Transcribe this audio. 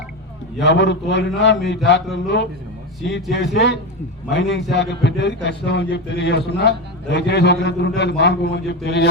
ఎవరు తోలినా మీ ట్రాక్టర్లు సీజ్ చేసి మైనింగ్ శాఖ పెట్టేది ఖచ్చితం అని చెప్పి తెలియజేస్తున్నా. దయచేసి ఒకరిద్దరు ఉంటే అది మానుకోమని చెప్పి తెలియజేస్తున్నా.